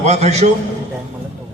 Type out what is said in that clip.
ઊભા થઈશું.